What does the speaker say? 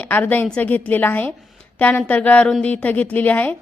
अर्धा इंच घेतलेला आहे. त्यानंतर गळा रुंदी इथं घेतलेली आहे.